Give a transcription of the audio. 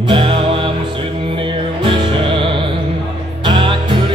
Now I'm sitting here wishing I could.